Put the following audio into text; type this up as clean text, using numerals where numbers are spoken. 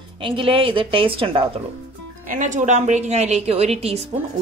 എങ്കിലേ ഇത് ടേസ്റ്റ് ഉണ്ടാകത്തുള്ളൂ. എണ്ണ ചൂടാകുമ്പോഴേക്ക് ഞാൻ ഇതിലേക്ക് 1 ടീസ്പൂൺ.